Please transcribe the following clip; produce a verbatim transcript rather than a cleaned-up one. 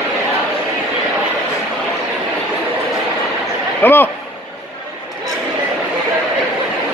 Come on.